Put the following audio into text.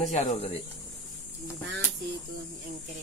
Si Arul tadi? Masih itu yang.